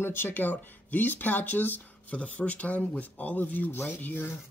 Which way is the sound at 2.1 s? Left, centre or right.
Left.